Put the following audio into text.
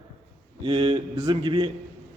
Bizim gibi.